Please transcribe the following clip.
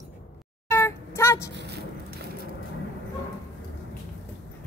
Touch.